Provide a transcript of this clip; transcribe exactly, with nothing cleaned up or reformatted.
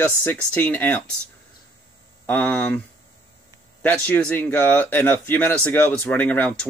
Just sixteen amps. Um, that's using, uh, and a few minutes ago it was running around